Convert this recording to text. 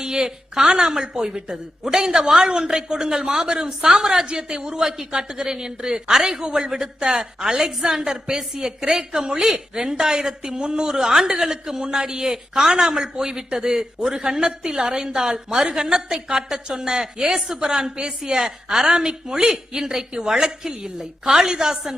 காணாமல் போய்விட்டது. உடைந்த வாள் ஒன்றை கொடுங்கள், மாபெரும் சாம்ராஜ்யத்தை உருவாக்கி காட்டுகிறேன் என்று அறைகூவல் விடுத்த அலெக்சாண்டர் பேசிய கிரேக்க மொழி 2300 ஆண்டுகளுக்கு முன்னாடியே காணாமல் போய்விட்டது. ஒரு கன்னத்தில் அறைந்தால் மறு கன்னத்தை காட்டச் சொன்ன இயேசுபிரான் பேசிய அராமிக் மொழி இன்றைக்கு வழக்கில் இல்லை. காளிதாசன்